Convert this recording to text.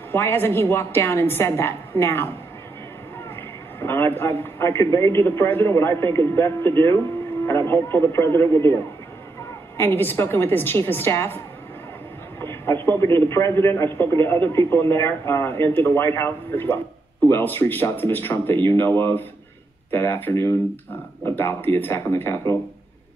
Why hasn't he walked down and said that now? I conveyed to the president what I think is best to do, and I'm hopeful the president will do it. And have you spoken with his chief of staff? I've spoken to the president. I've spoken to other people in there, into the White House as well. Who else reached out to Ms. Trump that you know of that afternoon about the attack on the Capitol?